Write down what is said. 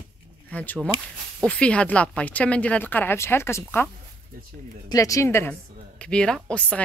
ها نتوما، وفيه هاد la paille. الثمن ديال هاد القرعة بشحال كتبقى؟ 30 درهم، كبيرة والصغيرة.